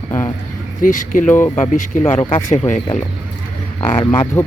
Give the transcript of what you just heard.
30 kilo বা 20 kilo আরও কাছে হয়ে গেল। আর মাধব।